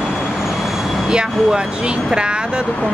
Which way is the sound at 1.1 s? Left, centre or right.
Centre.